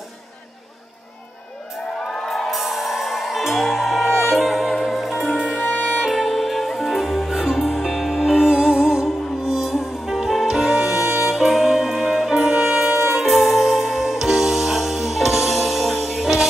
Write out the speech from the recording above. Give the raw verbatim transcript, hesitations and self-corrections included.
Aku.